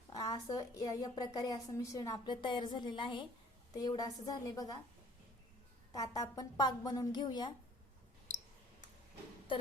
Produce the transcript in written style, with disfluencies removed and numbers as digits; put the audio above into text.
असं या प्रकारे असं मिश्रण आपलं तयार झालेलं आहे. तर एवढं असं झालंय बघा. तर आता आपण पाक बनवून घेऊया. तर.